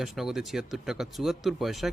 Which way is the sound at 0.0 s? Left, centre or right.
Centre.